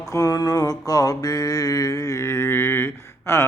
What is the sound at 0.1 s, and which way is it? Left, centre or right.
Mantra, left.